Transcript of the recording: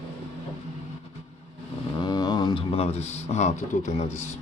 On chyba nawet jest. Aha, to tutaj nawet jest.